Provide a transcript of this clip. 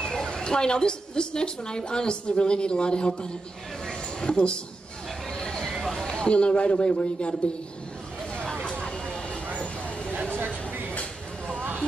All right, now this next one, I honestly really need a lot of help on it. You'll know right away where you got to be.